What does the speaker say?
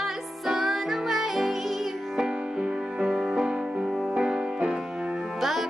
Son away. But